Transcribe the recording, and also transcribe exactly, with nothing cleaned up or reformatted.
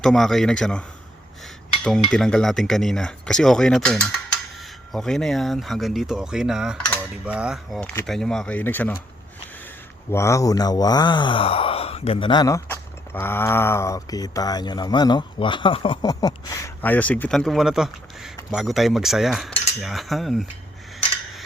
Ito mga kainags, ano? Itong tinanggal natin kanina. Kasi okay na to eh, no? Okay na yan. Hanggang dito okay na. O, di ba? O, kita nyo mga kainags, ano? Wow na wow. Ganda na, no? Wow, kita nyo naman, no? Wow. Ayos, sigpitan ko muna to bago tayo magsaya. Yan.